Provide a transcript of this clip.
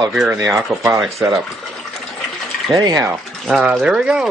Here in the aquaponic setup. Anyhow, there we go.